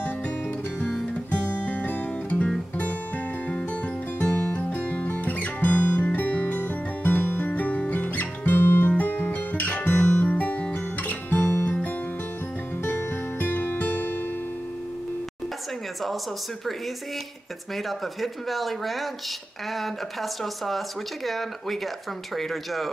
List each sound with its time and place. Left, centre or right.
1.3 s music: left
4.2 s music: left
9.9 s guitar: left
10.2 s music: left
11.0 s guitar: left
12.8 s music: left
17.7 s speech: centre